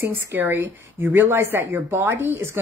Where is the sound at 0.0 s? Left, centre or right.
Right.